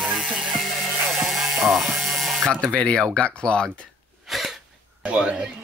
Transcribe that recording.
Oh, cut the video, got clogged. What?